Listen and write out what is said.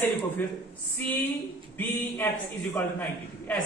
लिखो फिर CBX is equal to 90 degree.